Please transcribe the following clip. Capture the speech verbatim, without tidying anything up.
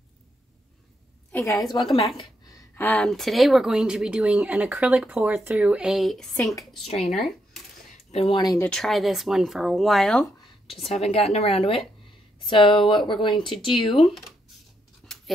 Hey guys, welcome back. Um, today we're going to be doing an acrylic pour through a sink strainer. Been wanting to try this one for a while, just haven't gotten around to it. So what we're going to do